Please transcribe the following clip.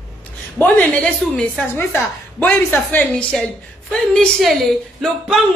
Bomemele su message, boyebisa frère Michel, frère Michel, lopango.